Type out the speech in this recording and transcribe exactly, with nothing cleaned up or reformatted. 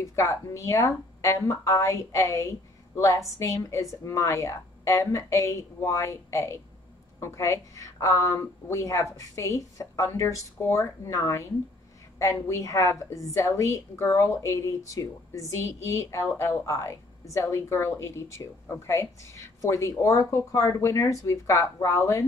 We've got Mia, M I A, last name is Maya, M A Y A. Okay. Um, we have Faith underscore nine, and we have Zelly Girl eighty-two, Z E L L I, Zelly Girl eighty-two. Okay. For the Oracle card winners, we've got Rollin.